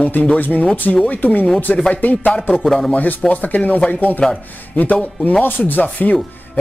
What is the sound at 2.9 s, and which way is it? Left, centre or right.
Speech, left.